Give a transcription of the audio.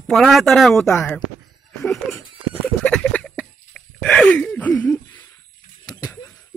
तरह तरह होता है।